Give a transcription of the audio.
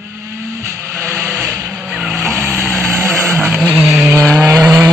(no speech)